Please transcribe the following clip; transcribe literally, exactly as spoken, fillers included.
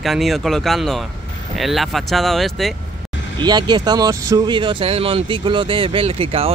Que han ido colocando en la fachada oeste. Y aquí estamos subidos en el montículo de Bélgica.